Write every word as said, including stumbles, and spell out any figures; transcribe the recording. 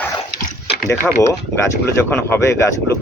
দেখাবো গাছগুলো যখন হবে, গাছগুলো।